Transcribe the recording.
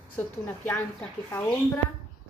Sotto una pianta che fa ombra.